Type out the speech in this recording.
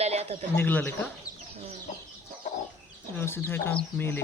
आले आता तर. निघाले का? व्यवस्थित आहे का? मेले.